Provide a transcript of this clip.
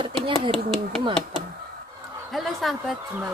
Sepertinya hari Minggu matang. Halo sahabat, jumpa